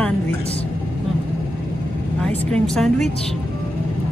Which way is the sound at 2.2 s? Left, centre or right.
Centre.